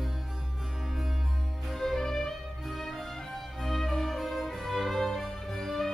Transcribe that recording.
(no speech)